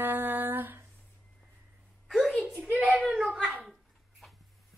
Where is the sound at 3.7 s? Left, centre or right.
Centre.